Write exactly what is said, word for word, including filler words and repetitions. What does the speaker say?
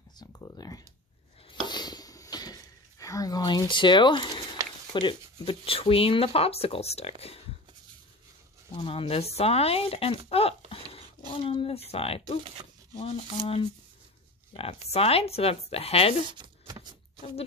Some glue there. We're going to put it between the popsicle stick. One on this side and oh, one on this side. Oop, one on that side. So that's the head of the